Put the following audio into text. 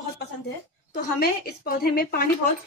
बहुत पसंद है, तो हमें इस पौधे में पानी बहुत।